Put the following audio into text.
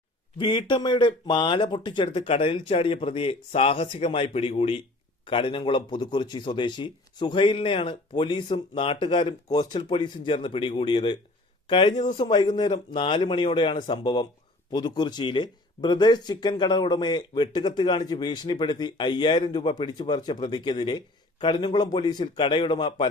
വീട്ടമ്മയുടെ മാല പൊട്ടിച്ചെടുത്ത് കടലിൽ ചാടിയ പ്രതിയെ സാഹസികമായി പിടികൂടി. കഠിനംകുളം പുതുക്കുറിച്ചി സ്വദേശി സുഹൈലിനെയാണ് പോലീസും നാട്ടുകാരും കോസ്റ്റൽ പോലീസും ചേർന്ന് പിടികൂടിയത്. കഴിഞ്ഞ ദിവസം വൈകുന്നേരം 4 മണിയോടെയാണ് സംഭവം. പുതുക്കുറിച്ചിയിലെ ബ്രദേഴ്സ് ചിക്കൻ കട ഉടമയെ വെട്ടുകത്തി കാണിച്ച് ഭീഷണിപ്പെടുത്തി 5000 രൂപ പിടിച്ചു പറിച്ച പ്രതിക്കെതിരെ കഠിനംകുളം പോലീസിൽ കടയുടമ.